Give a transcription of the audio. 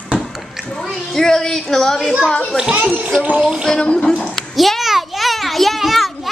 You really eating a lollipop with pizza rolls in them? Yeah.